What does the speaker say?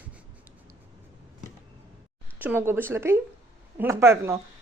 Czy mogło być lepiej? Na pewno.